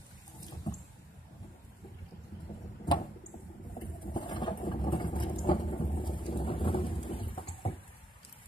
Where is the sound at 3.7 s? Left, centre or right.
Centre.